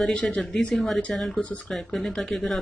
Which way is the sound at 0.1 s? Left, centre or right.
Centre.